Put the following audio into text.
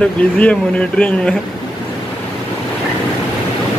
Busy है monitoring में।